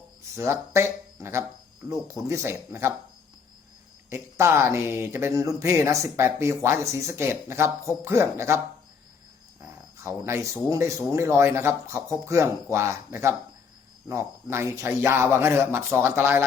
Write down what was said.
เสือเตะนะครับ ลูกขุนวิเศษนะครับ เอ็กต้านี่จะเป็นรุ่นพี่นะ 18 ปีขวาจากศรีสะเกษนะครับครบเครื่องนะครับ เขาในสูงได้สูงได้ลอยนะครับเขาครบเครื่องกว่านะครับ นอกในชัยยาว่างั้นเถอะหมัดศอกอันตราย